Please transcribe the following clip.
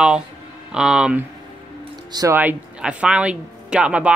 So I finally got my box.